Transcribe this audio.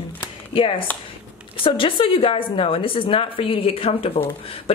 Yes. So just so you guys know, and this is not for you to get comfortable, but